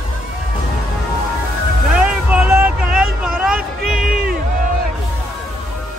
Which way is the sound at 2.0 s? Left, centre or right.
Centre.